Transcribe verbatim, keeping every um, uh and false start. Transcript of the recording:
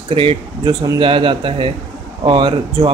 Crate जो समझाया जाता है और जो।